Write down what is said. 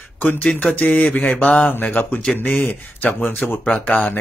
คุณจินกเจเป็นไงบ้างนะครับ คุณเจนนี่จากเมืองสมุทรปราการ